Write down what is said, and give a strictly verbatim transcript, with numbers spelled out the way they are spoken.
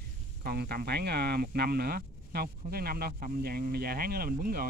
Còn tầm khoảng một năm nữa, không, không tới năm đâu, tầm vài, vài tháng nữa là mình bứng rồi.